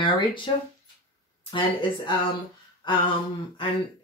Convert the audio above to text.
Marriage and is and.